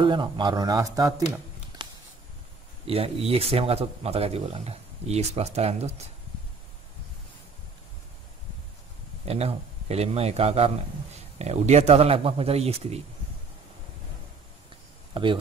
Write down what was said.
වෙනවා. මාරු වෙන අවස්ථාවක් තියෙනවා. ඊළඟ EX එහෙම ගත්තොත් මතක ඇති ඔයගොල්ලන්ට. EX ප්‍රස්තාරය ඇන්දොත් එන්න ඔහොම. කෙලින්ම ඒකාකාර උඩියත් අතර නැග්මක් මෙතන EX තියෙන්නේ. අපි.